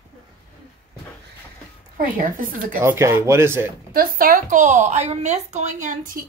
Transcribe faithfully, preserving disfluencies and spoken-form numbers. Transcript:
Right here. This is a good spot. Okay, What is it? The Circle. I miss going antique.